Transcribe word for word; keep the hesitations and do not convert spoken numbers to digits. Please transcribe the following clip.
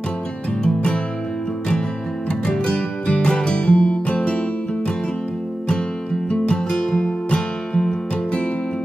(no speech)